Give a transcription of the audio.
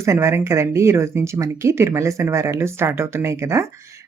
శనివారం కదండి. ఈ రోజు నుంచి మనకి తిరుమల శనివారాలు స్టార్ట్ అవుతున్నాయి కదా.